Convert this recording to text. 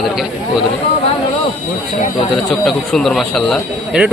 আপনাদেরকে কবুতরের। আচ্ছা, কবুতরের চোখটা খুব সুন্দর মাশাআল্লাহ। এটা।